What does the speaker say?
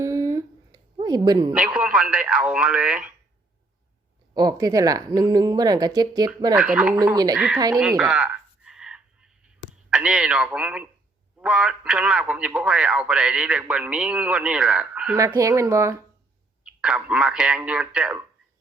โอ้ยเบิ้ล ในความฝันได้เอามาเลย ออกแท้ๆล่ะ11บ่นั่นก็77บ่นั่นก็11นี่แหละอยู่ภายในนี่ล่ะ ผมก็อันนี้เนาะผมว่าส่วนมากผมสิบ่ค่อยเอาไปได้ที่เลขเบิ้ลมีงวดนี้แหละ มักแฮงแม่นบ่ ครับ มาแข่งอยู่แต่